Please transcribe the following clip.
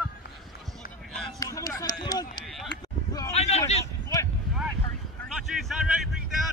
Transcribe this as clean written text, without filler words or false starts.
Touch inside, ready, bring it down.